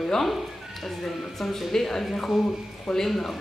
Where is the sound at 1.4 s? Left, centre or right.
Centre.